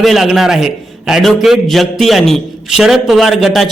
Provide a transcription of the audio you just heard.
लागणार आहे. ॲडव्होकेट जगती यांनी शरद पवार गटाच्या.